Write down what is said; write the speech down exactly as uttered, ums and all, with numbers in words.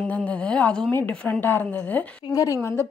வந்திருந்தது. அதுவுமே டிஃப்ரெண்ட்டாக இருந்தது. ஃபிங்கர் ரிங் வந்து.